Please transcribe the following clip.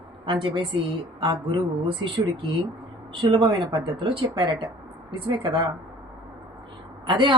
అని చెప్పేసి ఆ గురువు శిష్యుడికి సులభమైన పద్ధతిలో చెప్పారట. నిజమే కదా? అదే.